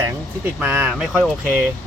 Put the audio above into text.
งที่ติดมาไม่ค่อยโอเค